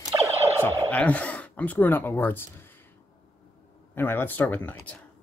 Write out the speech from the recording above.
Sorry, I'm screwing up my words. Anyway, let's start with Knight.